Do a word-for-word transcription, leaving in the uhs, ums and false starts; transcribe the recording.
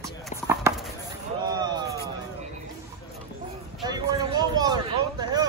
Are you wearing a wall waller, bro? What the hell?